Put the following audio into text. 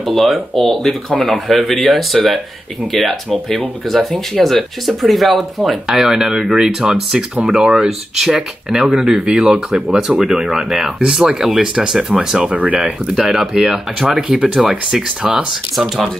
Below, or leave a comment on her video so that it can get out to more people, because I think she has a pretty valid point. AI Nanodegree times 6 Pomodoros, check. And now we're gonna do vlog clip. Well, that's what we're doing right now. This is like a list I set for myself every day. Put the date up here. I try to keep it to like 6 tasks. Sometimes it